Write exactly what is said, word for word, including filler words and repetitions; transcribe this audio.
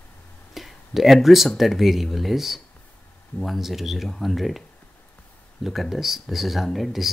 The address of that variable is one zero zero hundred. Look at this, this is hundred, this